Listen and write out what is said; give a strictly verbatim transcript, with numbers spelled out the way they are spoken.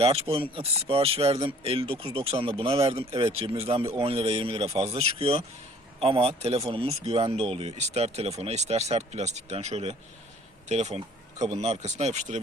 Large boy mıknatıs sipariş verdim. elli dokuz doksanda buna verdim. Evet, cebimizden bir on lira yirmi lira fazla çıkıyor. Ama telefonumuz güvende oluyor. İster telefona ister sert plastikten şöyle telefon kabının arkasına yapıştırabilirsiniz.